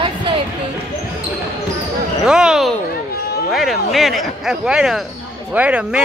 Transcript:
Oh, wait a minute. Wait a minute.